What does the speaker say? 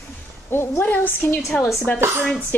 Well, what else can you tell us about the current state?